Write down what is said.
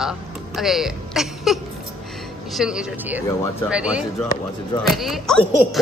Okay. You shouldn't use your teeth. Yo, watch out. Ready? Watch it drop. Watch it drop. Ready? Oh!